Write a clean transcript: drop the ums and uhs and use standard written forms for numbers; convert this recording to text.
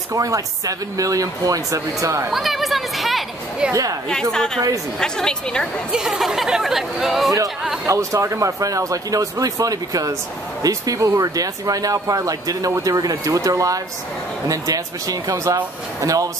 Scoring like 7 million points every time. One guy was on his head. Yeah, these people are crazy. That just makes me nervous. We're like, oh, you know, I was talking to my friend, I was like, you know, it's really funny because these people who are dancing right now probably like didn't know what they were gonna do with their lives, and then Dance Machine comes out, and then all of a